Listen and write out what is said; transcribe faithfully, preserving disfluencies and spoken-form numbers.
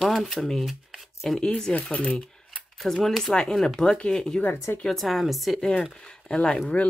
Fun for me and easier for me. 'Cause when it's like in a bucket, you gotta take your time and sit there and like really.